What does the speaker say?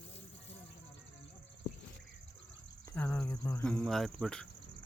ಚಾಲು ಆಗೈತೆ ನೋಡ್ರಿ. ಹ್ಞೂ, ಆಯ್ತು ಬಿಡ್ರಿ.